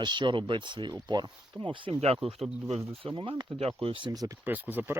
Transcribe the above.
Що робить свій упор. Тому всім дякую, хто додивився до цього моменту. Дякую всім за підписку, за перегляд.